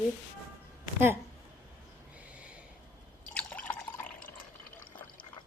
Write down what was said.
He.